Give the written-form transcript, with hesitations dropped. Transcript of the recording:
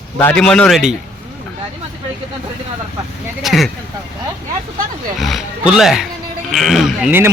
ದಾದಿ ಮಣ್ಣು ರೆಡಿ. ಫುಲ್ಲ ನಿನ್ನೆ.